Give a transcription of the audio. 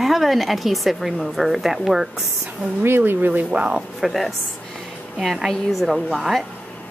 I have an adhesive remover that works really, really well for this, and I use it a lot.